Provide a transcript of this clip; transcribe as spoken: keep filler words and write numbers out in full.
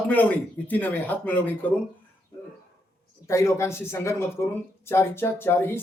हातमिळवणी, युती नव्हे, हातमिळवणी करून, काही लोकांशी संगनमत करून चारहीच्या चारही.